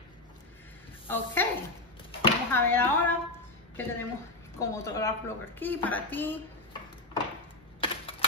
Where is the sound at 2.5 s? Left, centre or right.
Centre.